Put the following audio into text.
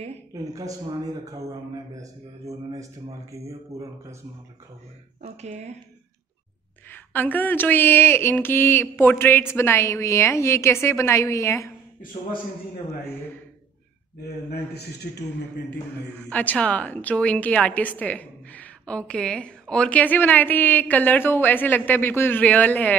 तो इनका सामान ही रखा हुआ हमने, वैसे जो उन्होंने इस्तेमाल की हुई है पूरा उनका सामान रखा हुआ है। ओके। अंकल, जो ये इनकी पोर्ट्रेट्स बनाई हुई हैं, ये कैसे बनाई हुई हैं? ये शोभा सिंह जी ने बनाई है, ये 1962 में पेंटिंग बनाई हुई है। अच्छा, जो इनके आर्टिस्ट थे। ओके। और कैसे बनाए थे ये? कलर तो ऐसे लगता है बिल्कुल रियल है।